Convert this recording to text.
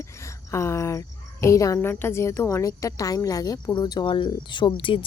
আর এই রান্নাটা যেহেতু অনেকটা টাইম লাগে, পুরো জল সবজির।